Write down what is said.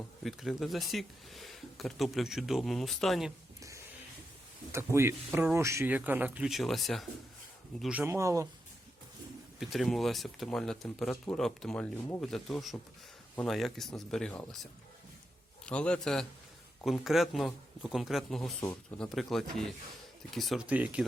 Відкрили засік, картопля в чудовому стані. Такої пророщі, яка наключилася, дуже мало. Підтримувалася оптимальна температура, оптимальні умови для того, щоб вона якісно зберігалася. Але це конкретно до конкретного сорту. Наприклад, є такі сорти, які